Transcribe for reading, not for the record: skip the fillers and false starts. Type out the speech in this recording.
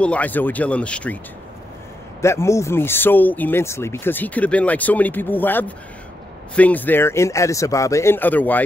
Allah Azza wa Jal on the street. That moved me so immensely because he could have been like so many people who have things there in Addis Ababa and otherwise.